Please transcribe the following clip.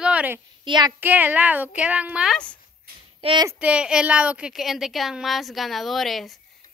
Y a qué lado quedan más, el lado que quedan más ganadores.